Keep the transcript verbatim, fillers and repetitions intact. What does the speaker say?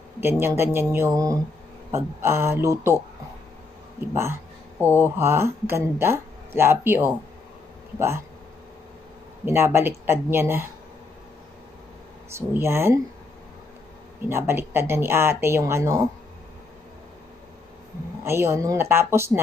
Ganyan-ganyan yung pagluto. Uh, diba? Oh, ha? Ganda. Lapi, oh. Diba? Binabaliktad niya na. So, yan. Binabaliktad na ni ate yung ano. Ayun, nung natapos na,